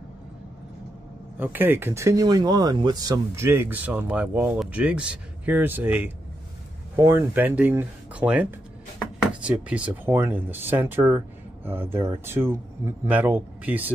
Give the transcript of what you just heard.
Okay, continuing on with some jigs on my wall of jigs. Here's a horn bending clamp. You can see a piece of horn in the center. There are two metal pieces.